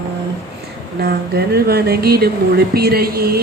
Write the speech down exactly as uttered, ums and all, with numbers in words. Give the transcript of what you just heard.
நாங்கள் வணங்கிடும் முழு பிறையே.